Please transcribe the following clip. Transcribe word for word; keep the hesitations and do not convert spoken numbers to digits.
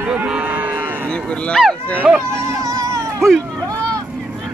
Ni urla.